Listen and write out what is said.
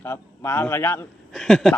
ครับ มาระยะ